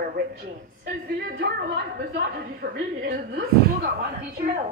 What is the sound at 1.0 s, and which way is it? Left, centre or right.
Speech, right.